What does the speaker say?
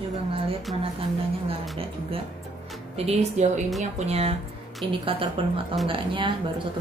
Juga nggak lihat mana tandanya, nggak ada juga. Jadi sejauh ini yang punya indikator penuh atau enggaknya baru satu.